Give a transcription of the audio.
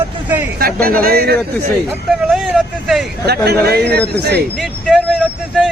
ரத்து செய். சட்டங்களை ரத்து செய். சட்டங்களை ரத்து செய். சட்டங்களை ரத்து செய். நீட் தேர்வை ரத்து செய்.